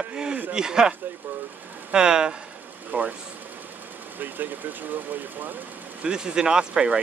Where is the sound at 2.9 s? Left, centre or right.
Right.